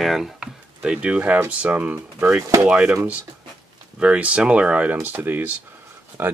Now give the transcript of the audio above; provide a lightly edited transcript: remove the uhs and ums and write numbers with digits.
And they do have some very cool items, very similar items to these.